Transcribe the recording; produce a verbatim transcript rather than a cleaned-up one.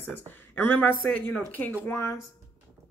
And remember I said, you know, the King of Wands?